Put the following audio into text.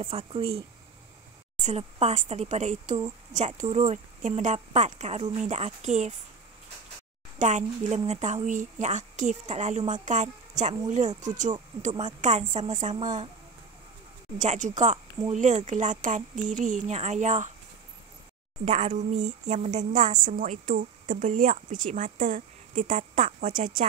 Fakri. Selepas daripada itu, Jack turun, dia mendapatkan Arumi dan Akif. Dan bila mengetahui yang Akif tak lalu makan, Jack mula pujuk untuk makan sama-sama. Jack juga mula gelarkan dirinya ayah. Dan Arumi yang mendengar semua itu terbeliak biji mata, dia tatap wajah Jack.